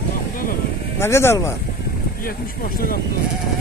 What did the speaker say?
Qapıda da var. Nə qədər var? 70 başda qapıda.